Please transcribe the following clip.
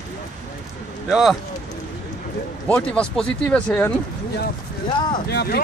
Ja, wollt ihr was Positives hören? Ja. Ja.